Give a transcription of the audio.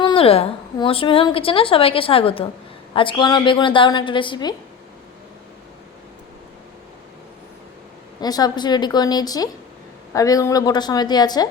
বন্ধুরা, মৌসুমি হোম কিচেনে সবাইকে স্বাগত। আজকে বানাবো বেগুনের দারুণ একটা রেসিপি। সব কিছু রেডি করে নিয়েছি, আর বেগুনগুলো বোটার সময়তেই আছে।